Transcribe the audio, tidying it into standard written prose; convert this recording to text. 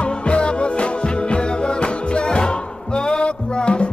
Lover, so she never could tell. Across.